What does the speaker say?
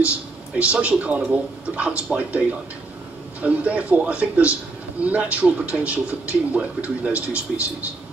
A social carnivore that hunts by daylight. And therefore, I think there's natural potential for teamwork between those two species.